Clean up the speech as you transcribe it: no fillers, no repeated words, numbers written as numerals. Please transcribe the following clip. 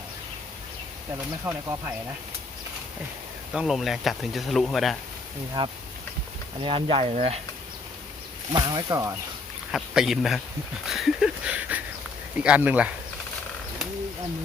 แต่มันไม่เข้าในกอไผ่นะ ต้องลมแรงจัดถึงจะทะลุเข้ามาได้ นี่ครับ อันนี้อันใหญ่เลย วางไว้ก่อน หัดตีนนะ อีกอันหนึ่งล่ะ อัน